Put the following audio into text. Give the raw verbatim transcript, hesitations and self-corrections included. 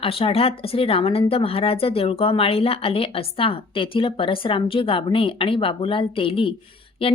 आषाढात श्री रामानंद महाराज देऊळगाव माळीला आले असता तेथील परसरामजी गाभणे आणि बाबूलाल तेली.